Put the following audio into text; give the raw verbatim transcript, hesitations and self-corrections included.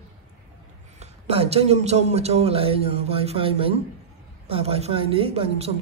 បាទអញ្ចឹងខ្ញុំសូមមកចូលកន្លែង Wi-Fi មិញបាទ Wi-Fi នេះបាទខ្ញុំសូម។